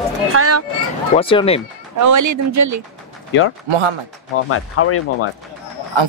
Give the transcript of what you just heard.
Hello. What's your name? Walid Mjali. Your? Muhammad. Muhammad. How are you, Muhammad? I'm